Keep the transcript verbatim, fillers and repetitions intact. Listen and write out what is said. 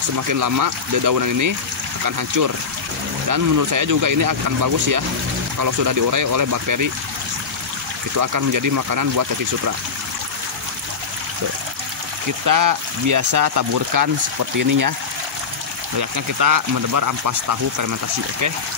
Semakin lama dedaunan ini akan hancur. Dan menurut saya juga ini akan bagus ya kalau sudah diurai oleh bakteri, itu akan menjadi makanan buat cacing sutra. Tuh. Kita biasa taburkan seperti ini ya. Layaknya kita menebar ampas tahu fermentasi, oke?